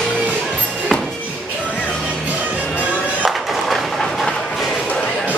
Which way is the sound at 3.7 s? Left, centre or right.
Centre.